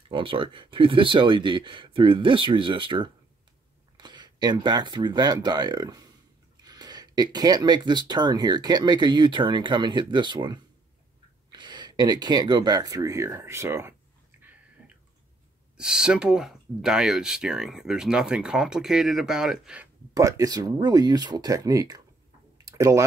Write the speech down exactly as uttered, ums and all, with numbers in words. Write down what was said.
Oh, I'm sorry, through this L E D, through this resistor, and back through that diode. It can't make this turn here. It can't make a U-turn and come and hit this one. And it can't go back through here. So simple diode steering. There's nothing complicated about it, but it's a really useful technique. It allows